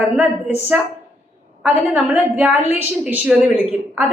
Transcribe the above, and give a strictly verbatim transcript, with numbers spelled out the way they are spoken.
ദശ, അതിനെ നമ്മൾ ഗ്രാനുലേഷൻ ടിഷ്യൂ എന്ന് വിളിക്കും. അത്.